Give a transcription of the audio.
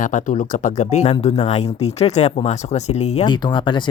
Napatulog kapag gabi. Nandun na nga yung teacher kaya pumasok na si Liam. Dito nga pala si